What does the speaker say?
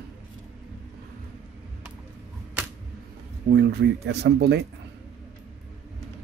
We'll reassemble it.